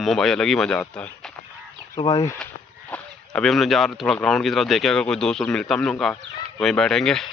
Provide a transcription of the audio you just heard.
भाई अलग ही मज़ा आता है। तो भाई अभी हम लोग जा रहे थोड़ा ग्राउंड की तरफ, देखें अगर कोई दोस्त मिलता हम लोग का तो वहीं बैठेंगे।